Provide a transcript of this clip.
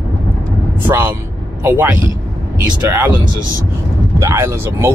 from Hawaii. Easter Islands is the islands of most.